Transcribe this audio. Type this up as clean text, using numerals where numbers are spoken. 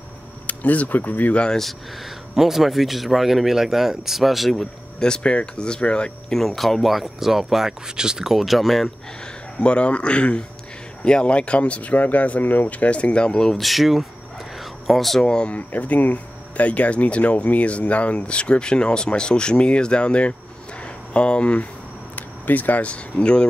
This is a quick review, guys. Most of my features are probably going to be like that, especially with this pair, because this pair, like, you know, the color block is all black with just the gold Jumpman. But yeah, like, comment, subscribe, guys. Let me know what you guys think down below of the shoe. Also, everything that you guys need to know of me is down in the description. Also, my social media is down there. Peace, guys. Enjoy the